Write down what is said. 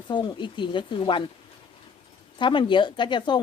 ส่งอีกทีก็คือวัน ถ้ามันเยอะก็จะส่ง